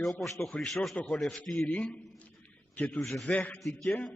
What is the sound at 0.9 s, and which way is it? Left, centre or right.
Speech, centre.